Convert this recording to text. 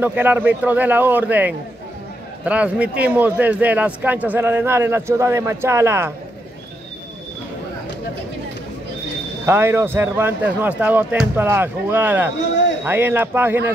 Que el árbitro de la orden. Transmitimos desde las canchas de la Arenal en la ciudad de Machala. Jairo Cervantes no ha estado atento a la jugada. Ahí en la página.